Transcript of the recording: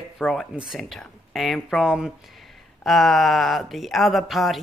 Right and centre. And from the other party.